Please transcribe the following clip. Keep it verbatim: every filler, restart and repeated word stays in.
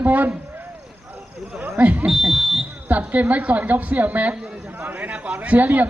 พล ตัดเกมไว้ก่อนครับเสียแม็ก เสียเหลี่ยม